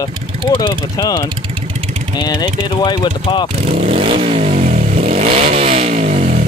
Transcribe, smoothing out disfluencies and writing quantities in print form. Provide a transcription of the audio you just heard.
Quarter of a ton, and it did away with the popping.